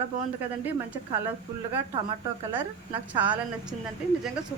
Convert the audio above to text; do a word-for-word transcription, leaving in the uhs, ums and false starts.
బాగుంది కదండి, మంచి కలర్ఫుల్గా టమాటో కలర్ నాకు చాలా నచ్చిందండి నిజంగా.